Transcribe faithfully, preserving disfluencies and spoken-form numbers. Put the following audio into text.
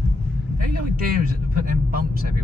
Whose idea is it to put them bumps everywhere?